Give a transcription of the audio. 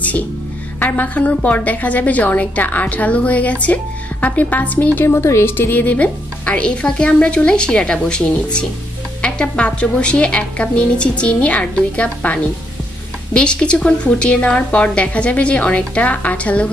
আর মাখানোর পর দেখা যাবে যে অনেকটা আঠালো হয়ে গেছে। আপনি 5 মিনিটের মতো রেস্টে দিয়ে দেবেন। আর এই ফাঁকে আমরা চুলায় শিরাটা বসিয়ে নিচ্ছি। একটা পাত্র বসিয়ে 1 কাপ নিয়ে নিচ্ছি চিনি আর 2 কাপ পানি। বেশ কিছুক্ষণ ফুটিয়ে নেওয়ার পর দেখা যাবে যে অনেকটা আঠালো।